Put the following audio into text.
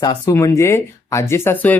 सासू म्हणजे आजी सासू आहे.